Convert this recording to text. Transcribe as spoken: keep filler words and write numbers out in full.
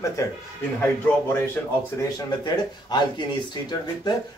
Method. In hydroboration oxidation method, alkene is treated with